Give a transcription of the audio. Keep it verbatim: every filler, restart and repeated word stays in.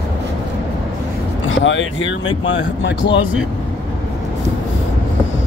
Hide here, make my, my closet.